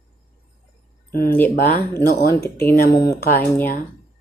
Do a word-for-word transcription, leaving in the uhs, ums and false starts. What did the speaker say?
Hmm, di ba? Noon, titingnan mo mukha niya.